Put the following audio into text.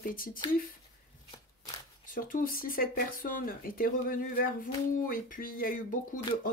Répétitif. Surtout si cette personne était revenue vers vous et puis il y a eu beaucoup de